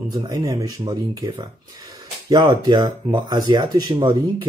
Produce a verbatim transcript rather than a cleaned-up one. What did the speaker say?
Unseren einheimischen Marienkäfer. Ja, der asiatische Marienkäfer.